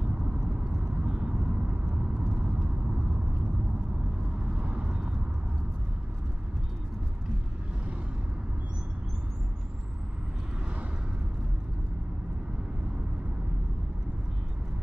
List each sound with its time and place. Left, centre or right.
0.0 s vehicle: centre
4.5 s vehicle: right